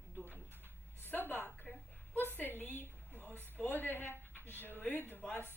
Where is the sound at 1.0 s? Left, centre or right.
Left.